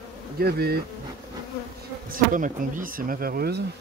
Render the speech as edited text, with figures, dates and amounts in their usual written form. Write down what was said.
Gavé. C'est pas ma combi, c'est ma vareuse.